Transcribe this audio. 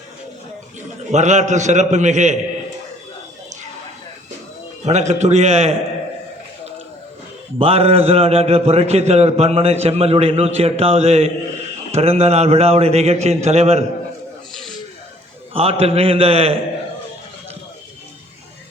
வரலாற்று சிறப்புமிகு வணக்கத்துடைய பாரத ரத்னா டாக்டர் புரட்சித் தலைவர் பன்மனை செம்மலுடைய 108வது பிறந்த நாள் விழாவுடைய நிகழ்ச்சியின் தலைவர், ஆற்றல் மிகுந்த.